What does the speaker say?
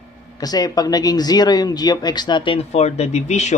Kasi pag naging 0 yung g of x natin for the division,